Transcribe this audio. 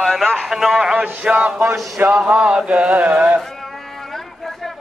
نحن عشاق الشهادة.